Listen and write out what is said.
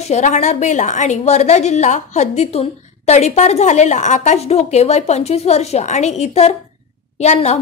राहणार बेला आणि वर्धा जिल्हा हद्दीतून तडीपार झालेला आकाश ढोके वय 25 वर्ष आणि इतर यांना.